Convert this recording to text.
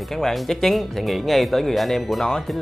Thì các bạn chắc chắn sẽ nghĩ ngay tới người anh em của nó chính.